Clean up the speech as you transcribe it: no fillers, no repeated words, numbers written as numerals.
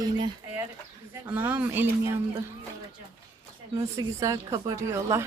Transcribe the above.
Yine. Anam elim yandı. Nasıl güzel kabarıyorlar.